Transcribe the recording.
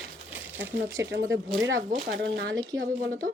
এখন হচ্ছে এটার মধ্যে ভরে রাখবো, কারণ নাহলে কি হবে বলো তো?